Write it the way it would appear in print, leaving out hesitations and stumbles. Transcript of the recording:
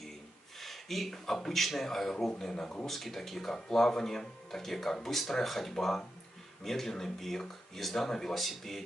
И обычные аэробные нагрузки, такие как плавание, такие как быстрая ходьба, медленный бег, езда на велосипеде.